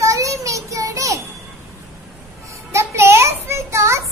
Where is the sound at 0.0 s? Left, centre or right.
Right.